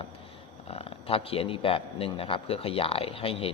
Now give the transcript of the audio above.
ถ้าเขียนอีกแบบหนึ่งนะครับ เพื่อขยายให้เห็น